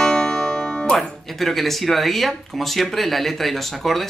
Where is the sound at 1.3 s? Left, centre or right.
Centre.